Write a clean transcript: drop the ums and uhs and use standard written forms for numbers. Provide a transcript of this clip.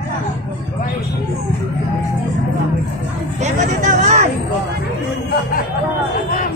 Kaya pa dito, man!